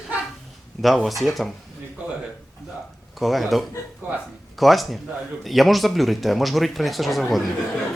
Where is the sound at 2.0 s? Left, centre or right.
Centre.